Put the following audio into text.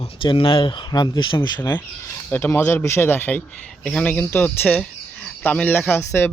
চেন্নাইয়ের রামকৃষ্ণ মিশনে একটা মজার বিষয় দেখাই। এখানে কিন্তু হচ্ছে তামিল লেখা আছে।